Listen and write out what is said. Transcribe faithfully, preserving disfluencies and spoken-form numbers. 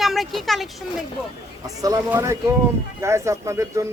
আমরা কি কালেকশন দেখব? আসসালামু আলাইকুম গাইস, আপনাদের জন্য।